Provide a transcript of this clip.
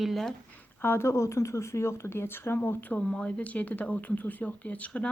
Deyirlər. A-da otun tusu yoxdur deyə çıxıram. Ot olmalı idi. C-də də otun tusu yoxdur deyə çıxıram.